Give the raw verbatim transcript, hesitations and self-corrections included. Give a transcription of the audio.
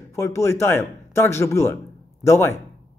Poppy Playtime. Так же было. Давай.